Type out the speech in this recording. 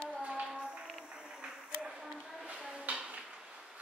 は。